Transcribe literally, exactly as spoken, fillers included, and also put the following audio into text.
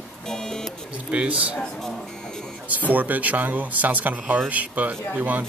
Bass. It's four bit triangle. Sounds kind of harsh, but we want